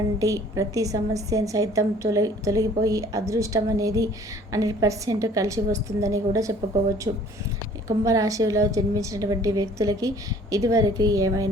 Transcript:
ప్రతి సమస్య సైతం తొలగిపోయి అదృష్టం అనేది 100% కలిసి వస్తుందని కూడా చెప్పుకోవచ్చు. కుంభరాశిలో జన్మించినటువంటి వ్యక్తులకి ఇదివరకు ఏమైనా.